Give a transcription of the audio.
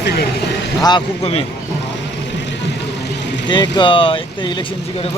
हा, खूप कमी. ते एक तर इलेक्शनची गडबड.